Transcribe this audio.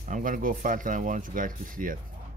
I'm gonna go fast and I want you guys to see it.